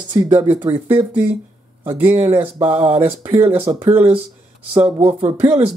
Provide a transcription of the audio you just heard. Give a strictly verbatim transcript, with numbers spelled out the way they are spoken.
T W three fifty. Again, that's by uh, that's Peerless, that's a Peerless subwoofer. Peerless.